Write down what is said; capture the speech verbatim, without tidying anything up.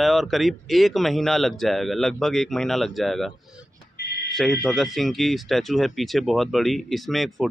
है और करीब एक महीना लग जाएगा, लगभग एक महीना लग जाएगा। शहीद भगत सिंह की स्टैचू है पीछे बहुत बड़ी, इसमें एक फोटो।